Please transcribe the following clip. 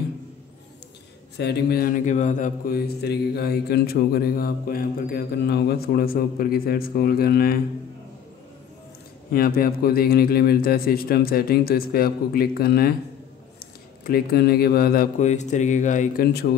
Setting में जाने के बाद आपको इस तरीके का आइकन शो करेगा। आपको यहाँ पर क्या करना होगा, थोड़ा सा ऊपर की साइड स्क्रॉल करना है। यहाँ पे आपको देखने के लिए मिलता है सिस्टम सेटिंग, तो इस पर आपको क्लिक करना है। क्लिक करने के बाद आपको इस तरीके का आइकन शो।